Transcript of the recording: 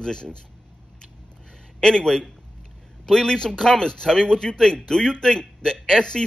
Positions. Anyway, please leave some comments. Tell me what you think. Do you think the SEC